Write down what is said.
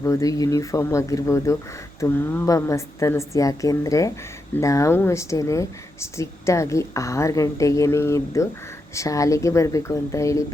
Uniform ಆಗಿರ್ಬೋದು, ತುಂಬ ಮಸ್ತ್ ಅನ್ನಿಸ್ತು. ಯಾಕೆಂದರೆ ನಾವು ಅಷ್ಟೇ ಸ್ಟ್ರಿಕ್ಟಾಗಿ 6 ಗಂಟೆಗೇ ಎದ್ದು ಶಾಲೆಗೆ ಬರಬೇಕು ಅಂತ ಹೇಳಿ.